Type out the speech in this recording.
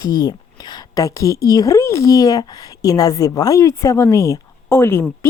Такі ігри є, і називаються вони Олімпійські.